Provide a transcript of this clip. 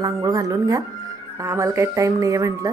आंघोळ घालून घ्या, आम्हाला काही टाईम नाही आहे म्हटलं.